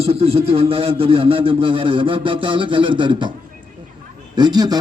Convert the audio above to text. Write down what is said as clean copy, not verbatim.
சுத்தி சுத்தி வந்தாதான் தெரியும், அதிமுக காரன் எவன் பார்த்தாலும் கல்லெடுத்து அடிப்பான். எங்கேயும்.